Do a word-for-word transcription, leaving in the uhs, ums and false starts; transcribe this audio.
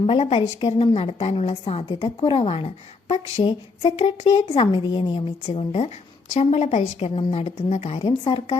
ശമ്പള പരിഷ്കരണം നടത്താനുള്ള സാധ്യത കുറവാണ്. പക്ഷേ സെക്രട്ടേറിയറ്റ് സമിതിയെ നിയമിച്ചുകൊണ്ട് ശമ്പള പരിഷ്കരണം നടത്തുന്ന കാര്യം സർക്കാർ.